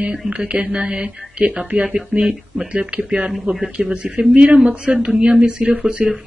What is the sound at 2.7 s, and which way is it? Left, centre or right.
Speech, right.